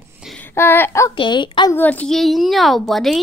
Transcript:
Okay, I'm going to get you now, buddy.